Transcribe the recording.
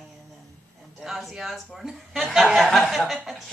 And Ozzy Osbourne. Yeah.